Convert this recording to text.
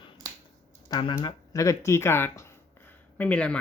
ตามนั้นครับ แล้วก็ G guard ไม่มีอะไรใหม่